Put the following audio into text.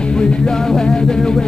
We are headed.